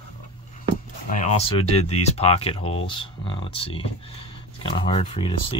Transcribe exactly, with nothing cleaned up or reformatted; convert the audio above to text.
I also did these pocket holes. Uh, let's see. It's kinda hard for you to see.